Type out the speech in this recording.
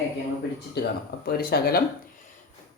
അങ്ങ് പിടിച്ചിട്ട് കാണും. അപ്പോൾ ഒരു ശകലം.